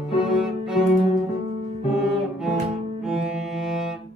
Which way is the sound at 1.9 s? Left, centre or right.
Centre.